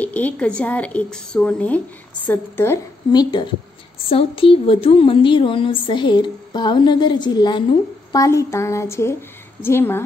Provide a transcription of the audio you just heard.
1117 metre. સૌથી વધુ મંદિરોનું શહેર ભાવનગર જિલ્લાનું પાલીતાણા છે, જેમાં.